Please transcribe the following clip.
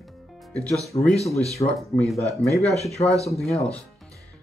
It just recently struck me that maybe I should try something else.